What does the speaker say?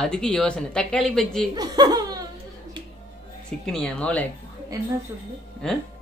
அதுக்கு யோசனை. தக்காளி பஜ்ஜி சிக்கனியா மோளை என்ன சொல்லு?